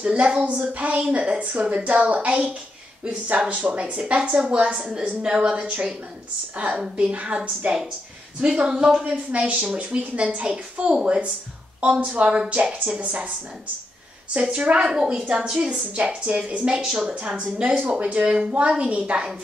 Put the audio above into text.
The levels of pain, that it's sort of a dull ache. We've established what makes it better, worse, and there's no other treatments been had to date. So we've got a lot of information which we can then take forwards onto our objective assessment. So throughout what we've done through the subjective is make sure that Tamsin knows what we're doing, why we need that information.